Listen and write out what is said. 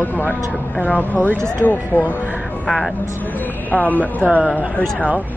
Much, and I'll probably just do a haul at the hotel.